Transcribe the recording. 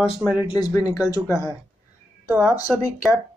First merit list भी निकल चुका है। तो आप सभी कैप।